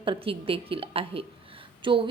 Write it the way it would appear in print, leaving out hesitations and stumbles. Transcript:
प्रतीक देखील आहे. 24.